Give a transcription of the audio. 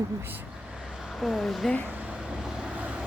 Böyle.